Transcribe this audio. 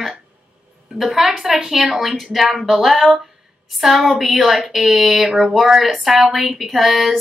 The products that I can linked down below. Some will be like a reward style link because